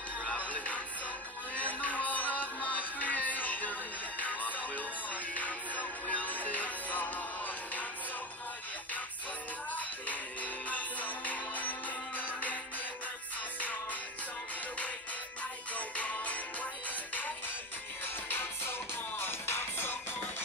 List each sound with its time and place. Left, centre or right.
1.5 s music: left
9.8 s music: left
15.7 s music: left
18.0 s music: left